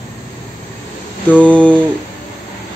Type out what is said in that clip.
तो।